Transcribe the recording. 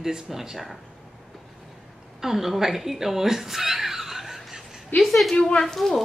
At this point, y'all, I don't know if I can eat no more. You said you weren't full.